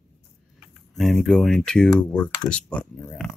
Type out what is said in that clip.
I am going to work this button around.